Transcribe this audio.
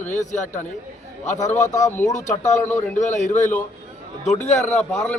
వేసి యాక్ట్ అని. ఆ తర్వాత 3 చట్టాలను 2020లో దొడ్డిదారిన పార్లమెంట్.